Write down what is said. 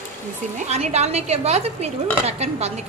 इसी में पानी डालने के बाद फिर ढक्कन बंद।